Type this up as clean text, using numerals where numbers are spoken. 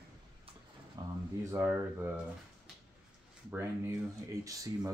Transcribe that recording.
These are the brand new HC